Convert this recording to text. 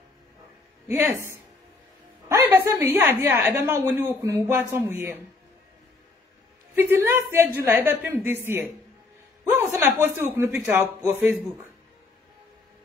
Yes. Na mepɛ sɛ meyɛ adeɛ a ɛbɛma wo ne wo kunu mo bo atɔ mo yam. Fiti last year July ɛbɛpem this year. Woahu sɛ ma post wo kunu picture wɔ Facebook?